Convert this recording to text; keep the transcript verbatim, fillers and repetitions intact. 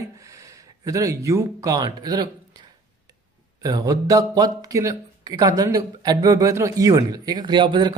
එතන you can't. එතන හොද්දක්වත් කියන එක හදන්න ඇඩ්වර්බ් එක තියෙනවා even කියලා. ඒක ක්‍රියාපදයට.